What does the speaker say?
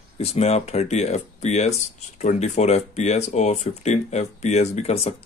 इसमें आप 30 FPS, 24 FPS और 15 FPS भी कर सकते।